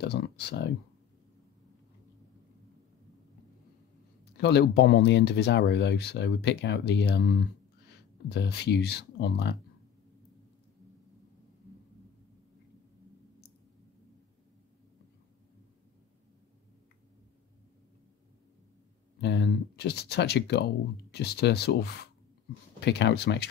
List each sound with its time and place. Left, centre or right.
0.0 s speech: left
4.2 s speech: left
19.2 s speech: left